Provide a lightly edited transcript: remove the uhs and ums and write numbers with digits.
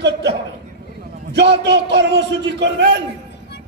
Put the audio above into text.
করতে হবে। যত কর্মসূচি করবেন।